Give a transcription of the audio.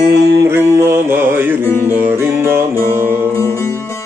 Rinnanay, rinna rinnanay.